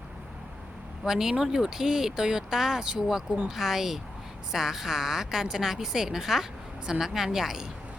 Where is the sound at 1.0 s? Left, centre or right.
Centre.